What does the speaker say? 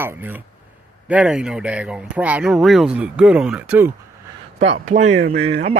Now. That ain't no daggone problem. Them rims look good on it too. Stop playing, man. I'm